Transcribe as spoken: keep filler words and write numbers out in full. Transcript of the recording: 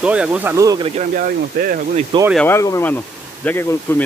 Algún saludo que le quieran enviar a alguien a ustedes, alguna historia o algo, mi hermano. Ya que culminamos.